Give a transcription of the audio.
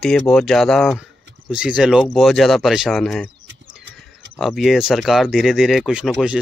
है बहुत ज़्यादा, उसी से लोग बहुत ज़्यादा परेशान हैं। अब ये सरकार धीरे धीरे कुछ ना कुछ।